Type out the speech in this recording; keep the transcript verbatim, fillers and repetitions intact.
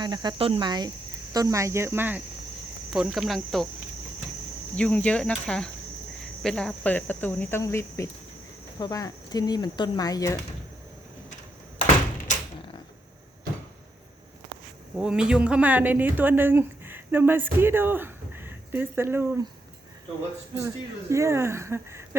นะคะ ต้นไม้ต้นไม้เยอะมาก ฝนกำลังตก ยุงเยอะนะคะ เวลาเปิดประตูนี้ต้องรีบปิด เพราะว่าที่นี่มันต้นไม้เยอะอ่าโอ้มียุงเข้ามาในนี้ตัวหนึ่ง The mosquito, this the room. So what's mosquitoes? Yeah.